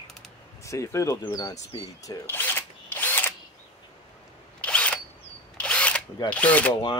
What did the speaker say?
See if it'll do it on speed too. We got turbo